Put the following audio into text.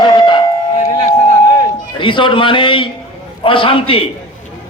Resort মানেই অশান্তি।